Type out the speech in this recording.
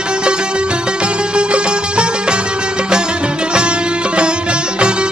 (no speech)